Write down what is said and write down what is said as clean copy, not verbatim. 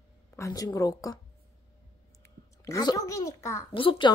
안 징그러울까? 가족이니까. 무섭지.